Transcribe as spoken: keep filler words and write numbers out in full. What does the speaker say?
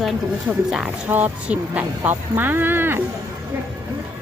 อนๆคุณผู้ชมจ๋าชอบชิมไก่ป๊อปมาก